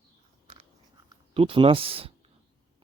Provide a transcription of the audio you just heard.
Тут в нас.